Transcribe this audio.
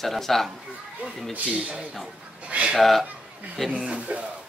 ສັດລ້ານຊ້າງ MNC ເນາະ ແລ້ວກະເປັນ